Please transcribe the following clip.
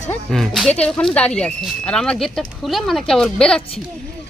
গেটের ওখানে দাঁড়িয়ে আছে, আর আমরা গেটটা খুলে মানে কেবল বেরাচ্ছি।